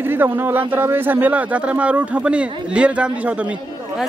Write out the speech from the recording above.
बिक्री त हुन होला, तर अब यसा मेला जात्रामा अरू ठाउँ पनि लिएर जाँदैछौ तिमी?